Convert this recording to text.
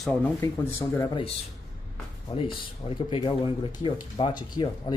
Pessoal, não tem condição de olhar pra isso. Olha isso. Olha que eu pegar o ângulo aqui, ó, que bate aqui, ó. Olha.